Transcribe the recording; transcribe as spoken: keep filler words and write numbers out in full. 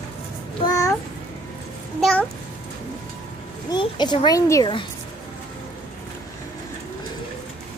Well, no. It's a reindeer.